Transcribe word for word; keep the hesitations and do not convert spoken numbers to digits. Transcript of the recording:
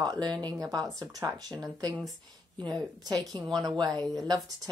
Learning about subtraction and things, you know, taking one away. I love to take.